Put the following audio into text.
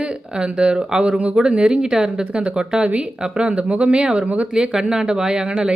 அந்த அவர் உங்கள் கூட நெருங்கிட்டாருன்றதுக்கு அந்த கொட்டாவி, அப்புறம் அந்த முகமே அவர் முகத்திலேயே கண்ணாண்ட வாயாங்கன்னு.